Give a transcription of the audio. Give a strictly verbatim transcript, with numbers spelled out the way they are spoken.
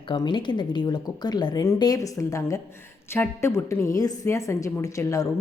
வணக்கம். இன்றைக்கி இந்த வீடியோவில் குக்கரில் ரெண்டே விசில் தாங்க, சட்டு புட்டுன்னு ஈஸியாக செஞ்சு முடிச்சிடலாம். ரொம்ப.